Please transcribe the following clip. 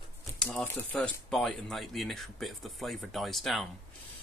After the first bite and like the initial bit of the flavour dies down,